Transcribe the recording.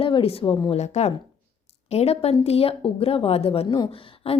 ಅಳವಡಿಸುವ ಮೂಲಕ ಎಡಪಂಥೀಯ ಉಗ್ರವಾದವನ್ನು.